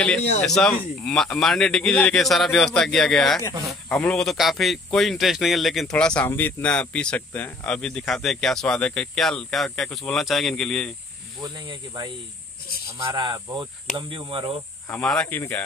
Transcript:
लिए सब माननीय डिक्की जी के सारा व्यवस्था किया गया है। हम लोगों को तो काफी कोई इंटरेस्ट नहीं है, लेकिन थोड़ा सा हम भी इतना पी सकते हैं। अभी दिखाते हैं क्या स्वाद है, क्या क्या क्या कुछ बोलना चाहेंगे इनके लिए? बोलेंगे कि भाई हमारा बहुत लंबी उम्र हो। हमारा किन का?